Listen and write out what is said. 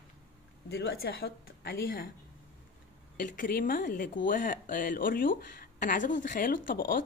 دلوقتي هحط عليها الكريمة اللي جواها الاوريو. أنا عايزاكم تتخيلوا الطبقات.